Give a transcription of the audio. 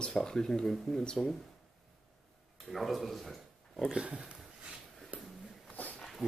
Aus fachlichen Gründen entzogen? Genau das, was es heißt. Okay.